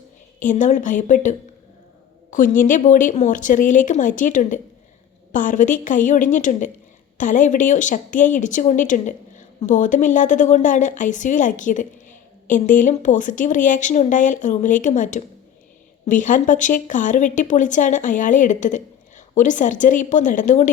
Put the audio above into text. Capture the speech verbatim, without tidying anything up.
എന്നവൾ ഭയപ്പെട്ടു. കുഞ്ഞിൻ്റെ ബോഡി മോർച്ചറിയിലേക്ക് മാറ്റിയിട്ടുണ്ട്. പാർവതി കൈയൊടിഞ്ഞിട്ടുണ്ട്. തല എവിടെയോ ശക്തിയായി ഇടിച്ചു കൊണ്ടിട്ടുണ്ട്. ബോധമില്ലാത്തതുകൊണ്ടാണ് ഐ സിയുലാക്കിയത്. എന്തേലും പോസിറ്റീവ് റിയാക്ഷൻ ഉണ്ടായാൽ റൂമിലേക്ക് മാറ്റും. വിഹാൻ പക്ഷേ കാറ് വെട്ടിപ്പൊളിച്ചാണ് അയാളെ എടുത്തത്. ഒരു സർജറി ഇപ്പോൾ നടന്നുകൊണ്ടി.